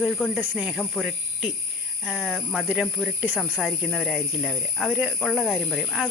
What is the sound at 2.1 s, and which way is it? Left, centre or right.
Speech, centre.